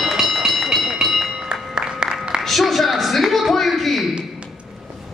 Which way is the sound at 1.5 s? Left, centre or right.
Right.